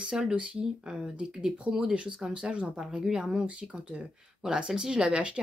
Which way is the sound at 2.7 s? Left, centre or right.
Centre.